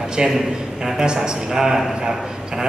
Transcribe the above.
เช่นคณะแพทยศาสตร์ศิริราชนะครับคณะ